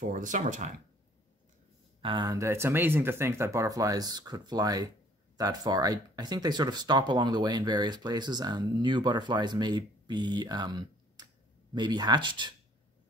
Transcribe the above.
For the summertime. And it's amazing to think that butterflies could fly that far. I think they sort of stop along the way in various places, and new butterflies may be hatched.